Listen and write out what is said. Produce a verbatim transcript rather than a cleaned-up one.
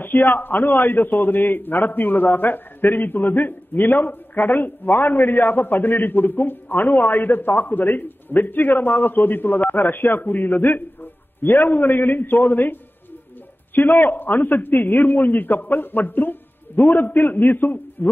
Russia அணு ஆயுத சோதனையை நடத்தியுள்ளதாக தெரிவித்துள்ளது. நிலம், கடல், வான்வெளியாக பதிலடி கொடுக்கும் அணு ஆயுத தாக்குதலை வெற்றிகரமாக சோதித்துள்ளதாக ரஷ்யா கூறியுள்ளது. ஏவுகணைகளின் சோதனை சிலோ அணுசக்தி நீர்மூழ்கி கப்பல் மற்றும் தூரத்தில் வீசும்.